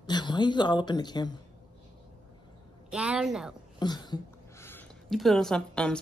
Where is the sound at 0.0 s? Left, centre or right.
Centre.